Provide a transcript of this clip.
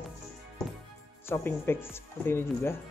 Shopping bag seperti ini juga.